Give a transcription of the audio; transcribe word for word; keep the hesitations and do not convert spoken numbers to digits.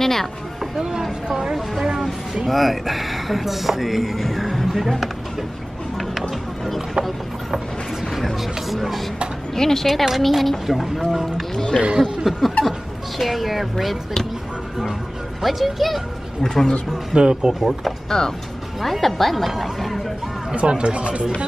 And out. All right, let's see. You're gonna share that with me, honey? Don't know. Share your ribs with me? No. What'd you get? Which one's this one? The pulled pork. Oh. Why does the bun look like that? It's on Texas toast.